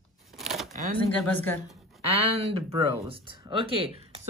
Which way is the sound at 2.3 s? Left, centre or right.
Right.